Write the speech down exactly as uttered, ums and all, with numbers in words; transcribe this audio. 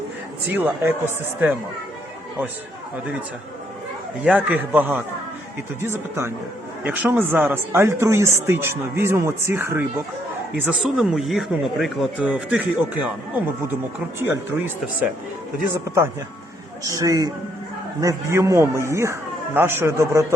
Ціла екосистема. Ось, о, дивіться, як їх багато. І тоді запитання: якщо ми зараз альтруїстично візьмемо цих рибок і засунемо їх, ну, наприклад, в Тихий океан, ну, ми будемо круті, альтруїсти, все. Тоді запитання, чи не вб'ємо ми їх нашою добротою?